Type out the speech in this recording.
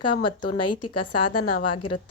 ಮತ್ತು ನೈತಿಕ ಸಾಧನವಾಗಿರುತ್ತದೆ.